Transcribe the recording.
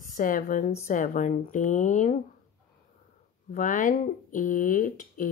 7 17, 1 8.